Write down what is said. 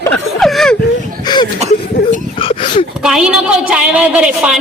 काही नको चाय वगैरे, पाणी.